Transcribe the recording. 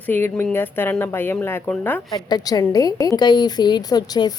Seed మింగేస్తారన్న భయం లేకుండా పెట్టచ్చండి. ఇంకా ఈ సీడ్స్ వచ్చేసి.